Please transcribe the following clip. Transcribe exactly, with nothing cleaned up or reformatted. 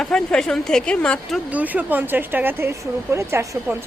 Rafan fashion থেকে মাত্র দুশো পঞ্চাশ টাকা থেকে শুরু করে চারশো পঞ্চাশ।